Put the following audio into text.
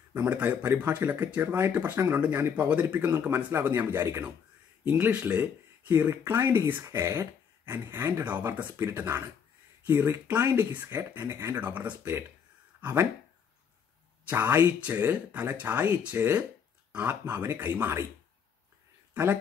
നമ്മുടെ പരിഭാഷയിലൊക്കെ ചെറുതായിട്ട് പ്രശ്നങ്ങളുണ്ട്. ഞാനിപ്പോൾ അവതരിപ്പിക്കുന്ന നിങ്ങൾക്ക് മനസ്സിലാകുമെന്ന് ഞാൻ വിചാരിക്കണം. ഇംഗ്ലീഷിൽ he reclined his head and handed over the spirit എന്നാണ്. He reclined his head and handed over the spirit. അവൻ ചായിച്ച്, തല ചായിച്ച് ആത്മാവിനെ കൈമാറി. തല.